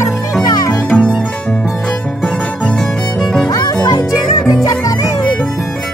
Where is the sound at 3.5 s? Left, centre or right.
Left.